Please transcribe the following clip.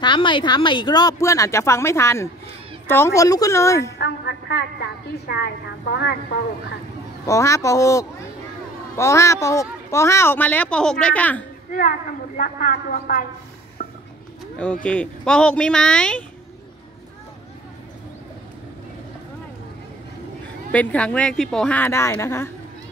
ถามใหม่ถามใหม่อีกรอบเพื่อนอาจจะฟังไม่ทัน สองคนลุกขึ้นเลย ต้องพลัดพรากจากพี่ชายถามป.5 ถึงป.6 ค่ะ ป.5 ป.6 ป.5 ป.6 ป.5 ออกมาแล้วป.6 ด้วยค่ะ เสื้อสมุทรลักพาตัวไป โอเคป.6 มีไหม เป็นครั้งแรกที่ป.5 ได้นะคะ